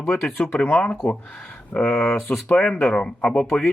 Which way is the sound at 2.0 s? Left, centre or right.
Left.